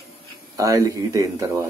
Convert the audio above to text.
Oil heat అయిన తర్వాత.